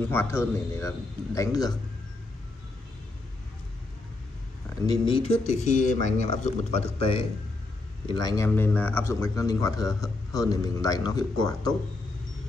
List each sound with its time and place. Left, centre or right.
0.1 s speech: centre
4.8 s speech: centre